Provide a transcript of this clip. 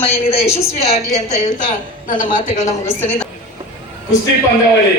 ಏನಿದೆ ಯಶಸ್ವಿ ಆಗಲಿ ಅಂತ ಹೇಳ್ತಾ ನನ್ನ ಮಾತುಗಳನ್ನ ಮುಗಿಸ್ತೇನೆ. ಕುಸ್ತಿ ಪಂದ್ಯಾವಳಿ.